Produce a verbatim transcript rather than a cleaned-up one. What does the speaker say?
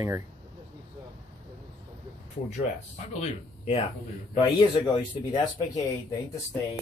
Full dress. I believe it. Yeah. I believe it. But years ago, it used to be the Aspen Gate, the Interstate.